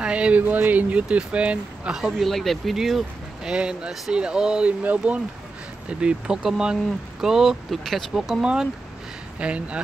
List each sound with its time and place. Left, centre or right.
0.0 s speech: centre